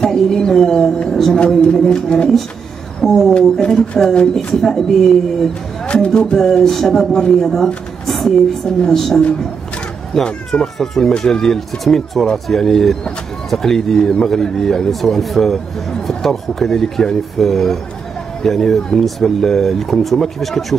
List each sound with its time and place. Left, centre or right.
0.0 s speech: centre
3.6 s a woman's voice: centre
6.0 s a woman's voice: centre
10.2 s speech: centre